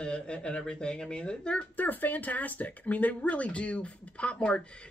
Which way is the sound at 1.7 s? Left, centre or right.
Left.